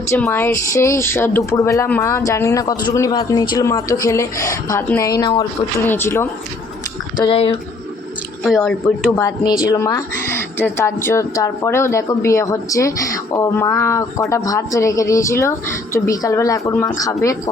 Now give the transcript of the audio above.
হচ্ছে মায়ের সেই দুপুরবেলা মা জানি না কতটুকুনি ভাত নিয়েছিল, মা তো খেলে ভাত নেয় না, অল্প একটু নিয়েছিল। তো যাই হোক, ওই অল্প একটু ভাত নিয়েছিল মা। তো তারপরেও দেখো বিয়ে হচ্ছে, ও মা কটা ভাত রেখে দিয়েছিল। তো বিকালবেলা এখন মা খাবে।